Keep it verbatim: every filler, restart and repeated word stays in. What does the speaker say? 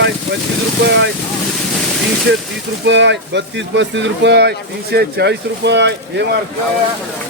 पंचवीस रुपये, तीनशे तीस रुपये, बत्तीस पस्तीस रुपये, तीनशे चाळीस रुपये. हे मार्क.